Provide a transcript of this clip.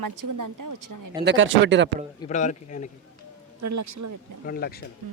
మంచిగా ఉందంటే వచ్చినా నేను. ఎంత ఖర్చు పెట్టారు అప్పుడు ఇప్పటి వరకు ఆయనకి? 2 లక్షలు పెట్టినా. 2 లక్షలు.